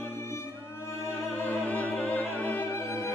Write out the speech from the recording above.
(no speech)